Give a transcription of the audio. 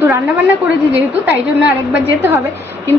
তো রান্নাবান্না করেছি যেহেতু, তাই জন্য আরেকবার যেতে হবে। কিন্তু